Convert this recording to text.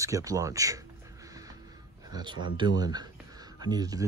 Skip lunch. That's what I'm doing. I needed to